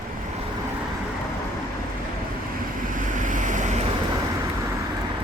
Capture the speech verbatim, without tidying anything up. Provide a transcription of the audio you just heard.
(no speech)